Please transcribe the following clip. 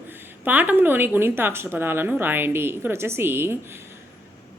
పాఠంలోని గుణింతాక్షర పదాలను రాయండి. ఇక్కడ వచ్చేసి.